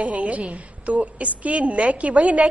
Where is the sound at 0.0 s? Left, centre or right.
Right.